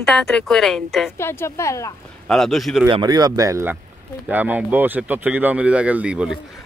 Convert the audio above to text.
Tre coerente. Spiaggia bella. Allora, dove ci troviamo? Rivabella. Siamo un po' 7-8 km da Gallipoli.